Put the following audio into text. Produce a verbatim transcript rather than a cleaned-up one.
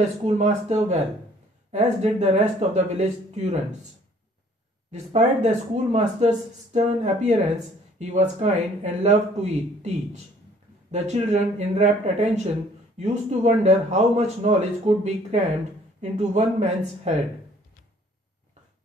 The schoolmaster well, as did the rest of the village students. Despite the schoolmaster's stern appearance, he was kind and loved to eat, teach. The children, in rapt attention, used to wonder how much knowledge could be crammed into one man's head.